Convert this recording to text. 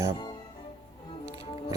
ครับ